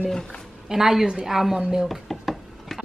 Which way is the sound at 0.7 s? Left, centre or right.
Centre.